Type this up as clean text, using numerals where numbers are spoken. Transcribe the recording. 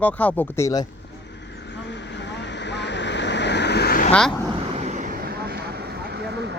ก็เข้าปกติเลย ฮะ เกียร์มัน